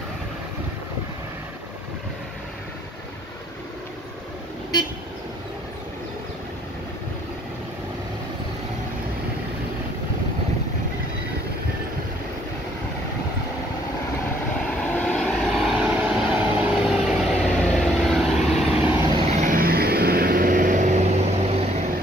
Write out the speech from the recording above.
(no speech)